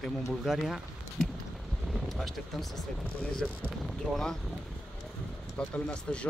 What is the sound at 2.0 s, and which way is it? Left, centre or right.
Speech, centre.